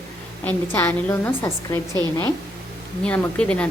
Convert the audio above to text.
എന്റെ ചാനലൊന്ന് സബ്സ്ക്രൈബ് ചെയ്യണേ. ഇനി നമുക്ക് ഇതിനകത്ത്.